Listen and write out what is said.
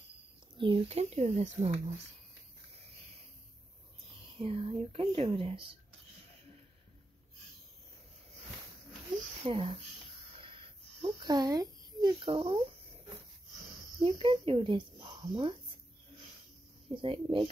You can do this, mamas. Yeah, you can do this. Yeah. Okay, here you go. You can do this, mamas. She's like, make